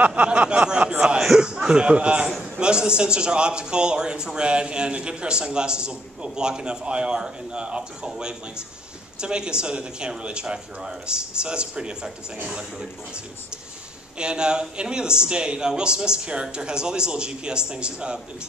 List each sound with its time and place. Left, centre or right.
0.0 s a sound: right
1.3 s chuckle: right
1.7 s a man's voice: right
14.1 s a man's voice: right